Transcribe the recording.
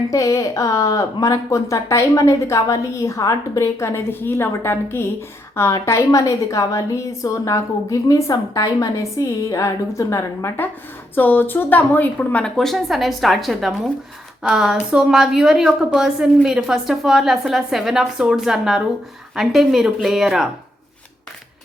అంటే మనకు కొంత టైం అనేది కావాలి, ఈ హార్ట్ బ్రేక్ అనేది హీల్ అవ్వటానికి టైం అనేది కావాలి. సో నాకు give me some time అనేసి అడుగుతున్నారనమాట. సో చూద్దాము, ఇప్పుడు మన క్వశ్చన్స్ అనేవి స్టార్ట్ చేద్దాము. సో మా వ్యూవర్ యొక్క పర్సన్, మీరు first of all అసలు seven of swords అన్నారు, అంటే మీరు ప్లేయరా?